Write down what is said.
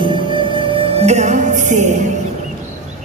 Grazie.